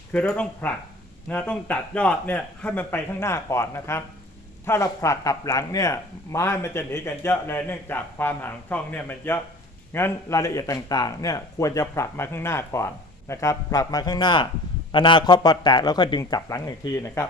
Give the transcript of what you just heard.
คือเราต้องผลักนะต้องตัดยอดเนี่ยให้มันไปข้างหน้าก่อนนะครับ ถ้าเราผลักกลับหลังเนี่ยไม้มันจะหนีกันเยอะเลยเนื่องจากความห่างช่องเนี่ยมันเยอะงั้นรายละเอียดต่างๆเนี่ยควรจะผลักมาข้างหน้าก่อนนะครับผลักมาข้างหน้า อนาคตพอแตกแล้วก็ดึงกลับหลังอีกทีนะครับ